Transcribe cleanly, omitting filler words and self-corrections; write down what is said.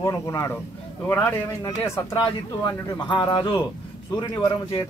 అనుకున్నాడు. ఒకనాడు ఏమైందంటే సత్రాజిత్తు అనేటువంటి మహారాజు సూర్యుని వరము చేత.